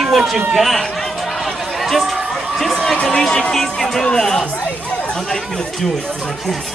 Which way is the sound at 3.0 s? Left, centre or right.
Centre.